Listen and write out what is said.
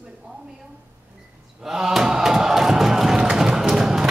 An all-male.